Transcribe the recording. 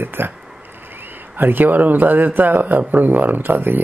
देता है, हर के बारे में बता देता है और परम के बारे में बता देता है।